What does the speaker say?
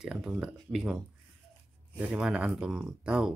Antum tidak bingung dari mana antum tahu.